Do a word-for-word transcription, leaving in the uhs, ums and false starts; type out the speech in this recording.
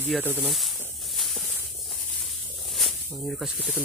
Ya teman-teman. Nah, ini lokasi kita.